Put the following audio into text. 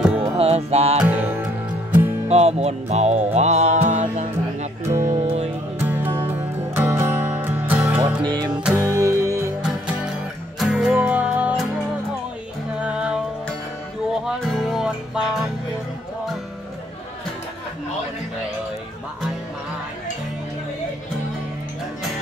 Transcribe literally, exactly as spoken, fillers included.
Chúa ra đời có muôn màu hoa răng ngập lối, một niềm tin Chúa ôi cao, Chúa luôn ban phước cho muôn đời mãi mãi.